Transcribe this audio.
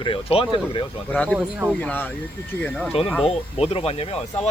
그래요. 저한테도 그래요. 저한테. 블라디보스톡이나 이쪽에는 저는 뭐 들어봤냐면.